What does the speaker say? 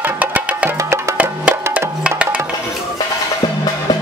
(no speech)